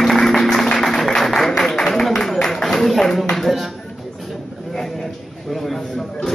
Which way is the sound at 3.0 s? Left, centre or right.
Centre.